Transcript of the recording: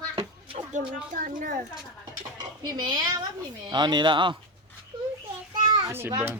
กินตอนเนอ พี่แม่ว่าพี่แม่ เอานี่ละเอา สิเบิ่ง